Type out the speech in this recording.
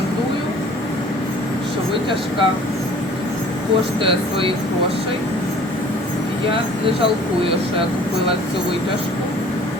Що витяжка коштує своїх грошей. Я не жалкую, що я купила цю витяжку.